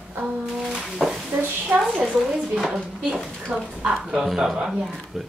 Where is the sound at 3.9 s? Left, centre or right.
Centre.